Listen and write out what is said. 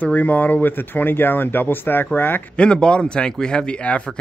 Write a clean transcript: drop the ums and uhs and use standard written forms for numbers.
The remodel with the 20-gallon double stack rack. In the bottom tank, we have the African